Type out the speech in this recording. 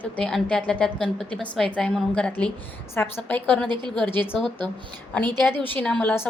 होते आणि त्यातल्या त्यात गणपती बसवायचा आहे म्हणून घरातली साफसफाई करणं देखील गरजेचं होतं. आणि त्या दिवशी ना मला असं.